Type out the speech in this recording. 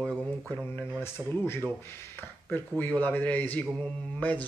Comunque non è stato lucido, per cui io la vedrei sì come un mezzo.